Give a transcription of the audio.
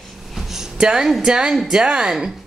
Done, done, done.